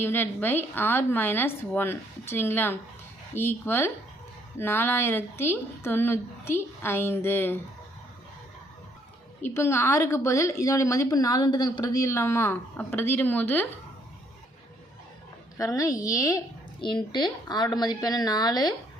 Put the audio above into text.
Divide by r minus 1, சரிங்களா? Equal 4095. இப்போ இங்கே ஆருக்கு பதில் இதனுடைய மதிப்பு நாலுன்றது பிரதி இல்லாமா? பிரதியிடும் போது பாருங்கள், ஏ இன்ட்டு ஆரோட மதிப்பு என்ன? நாலு.